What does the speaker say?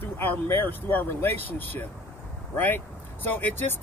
Through our marriage, through our relationship, right? So it just